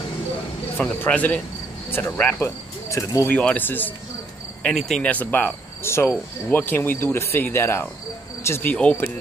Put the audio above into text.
From the president to the rapper to the movie artists, anything that's about. So what can we do to figure that out? Just be open.